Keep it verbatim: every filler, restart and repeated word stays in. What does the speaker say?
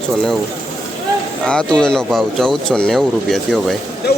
સો નેવું. આ તુવેરનો ભાવ ચૌદસો નેવું રૂપિયા થયો ભાઈ.